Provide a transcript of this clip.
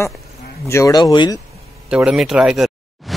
जेवढं होईल तेवढं मी ट्राय कर.